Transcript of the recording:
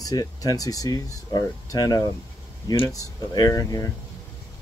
10 cc's or 10 units of air in here.